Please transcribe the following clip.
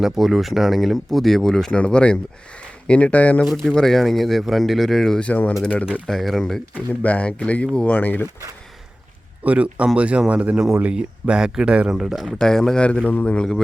Pollution ആണെങ്കിലും പുതിയ പൊല്യൂഷനാണ് പറയുന്നത്. ഇനി ടയറിനെ പറ്റി പറയുകയാണെങ്കിൽ ഇത് ഫ്രണ്ടിലൊരു 70% അടുത്ത് ടയറുണ്ട്. ഇനി ബാക്കിലേക്ക് പോവുകയാണെങ്കിലും ഒരു 50% മുകളിലേക്ക് ബാക്ക് ടയറുണ്ട് കേട്ടോ. അപ്പോൾ ടയറിന്റെ കാര്യത്തിലൊന്നും നിങ്ങൾക്ക്